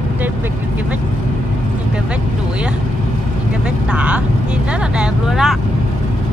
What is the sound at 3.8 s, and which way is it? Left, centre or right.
Vehicle, centre.